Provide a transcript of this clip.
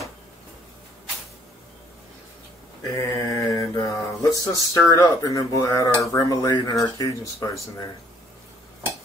And let's just stir it up, and then we'll add our remoulade and our Cajun spice in there.